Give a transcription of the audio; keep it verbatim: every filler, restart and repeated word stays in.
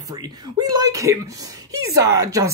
We like him. He's uh, just.